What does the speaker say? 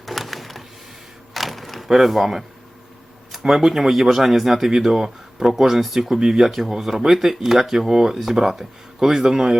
Перед вами. В майбутньому є бажання зняти відео про кожен з цих кубів, як його зробити і як його зібрати. Колись давно я